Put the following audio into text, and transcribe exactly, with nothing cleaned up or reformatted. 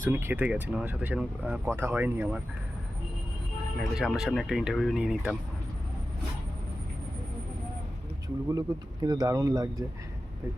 উনি খেতে গেছেন, ওনার সাথে সেরকম কথা হয়নি আমার, নাহলে সামনাসামনি একটা ইন্টারভিউ নিয়ে নিতাম। চুলগুলো কিন্তু দারুণ লাগছে।